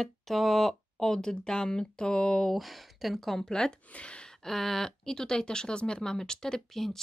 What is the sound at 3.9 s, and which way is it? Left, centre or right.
Speech, left.